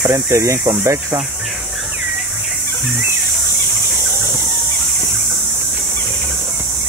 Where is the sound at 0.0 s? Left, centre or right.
Right.